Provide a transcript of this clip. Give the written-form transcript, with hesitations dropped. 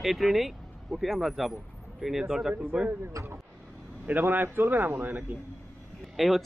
এই ট্রেনেই উঠে আমরা যাব। ট্রেনের দরজা খুলবে, এটা মনে হয় চলবে না মনে হয় নাকি। এই হচ্ছে।